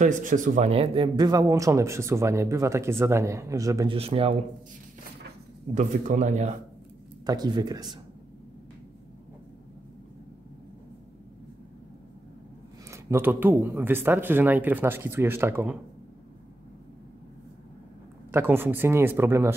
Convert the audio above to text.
To jest przesuwanie. Bywa łączone przesuwanie, bywa takie zadanie, że będziesz miał do wykonania taki wykres. No to tu wystarczy, że najpierw naszkicujesz taką. Taką funkcję nie jest problem.